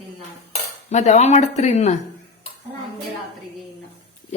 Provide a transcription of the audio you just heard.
ಮತ್ತೆ ಯಾವಾಗ ಮಾಡಿಸ್ತೀರಿ ಇನ್ನ? ರಾತ್ರಿಗೆ ಇನ್ನ.